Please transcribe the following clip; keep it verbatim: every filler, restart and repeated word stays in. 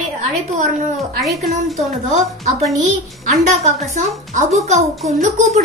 அழைப்பு வரணும் அழைக்கணும்னு தோணுதோ அப்ப நீ அண்டா காக்கசம் அபுகா ஹுக்கும்னு கூப்பிடு.